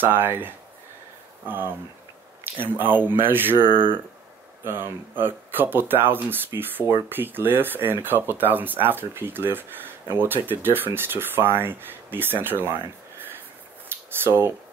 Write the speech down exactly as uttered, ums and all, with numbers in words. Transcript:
Side, um, and I'll measure um, a couple thousandths before peak lift and a couple thousandths after peak lift, and we'll take the difference to find the center line. So.